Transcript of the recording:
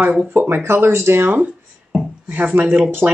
I will put my colors down. I have my little plant.